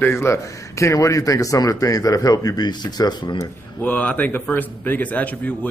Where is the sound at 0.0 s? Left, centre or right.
Left.